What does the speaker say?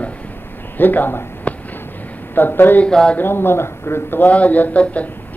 हे काम आहे. तत्रैकाग्रम मनः कृत्वा यत.